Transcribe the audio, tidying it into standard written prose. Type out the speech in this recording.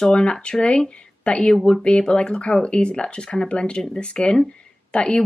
So naturally that you would be able, like, look how easy that just kind of blended into the skin, that you